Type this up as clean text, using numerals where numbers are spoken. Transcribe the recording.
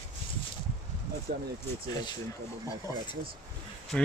Hát elmegyek WC-re, inkább az majd hoz.